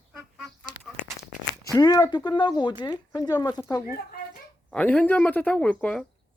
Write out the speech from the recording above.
주일학교 끝나고 오지? 현지 엄마 차 타고. 아니, 현지 엄마 차 타고 올 거야.